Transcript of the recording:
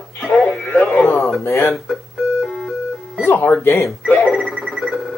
Oh no! Oh man. This is a hard game. Go.